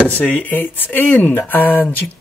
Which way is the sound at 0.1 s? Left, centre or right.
Left.